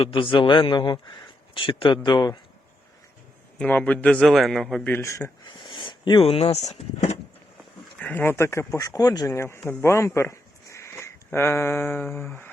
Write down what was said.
До зеленого, чи то до, ну, мабуть, до зеленого більше. І у нас отаке пошкодження, бампер.